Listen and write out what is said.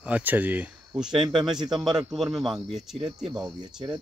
अच्छा जी। उस टाइम पे हमें सितंबर अक्टूबर में मांग भी अच्छी रहती है, भाव भी अच्छे रहते हैं।